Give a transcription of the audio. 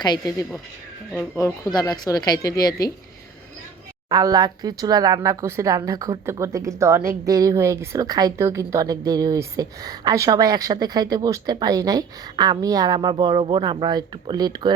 খাইতে দিব, ওর ক্ষুধা লাগছে, ওরে খাইতে দিয়ে দিই। আর লাকড়ির চুলা রান্না করছি, রান্না করতে করতে কিন্তু অনেক দেরি হয়ে গেছিলো, খাইতেও কিন্তু অনেক দেরি হয়েছে। আর সবাই একসাথে খাইতে বসতে পারি নাই, আমি আর আমার বড় বোন আমরা একটু লেট করে।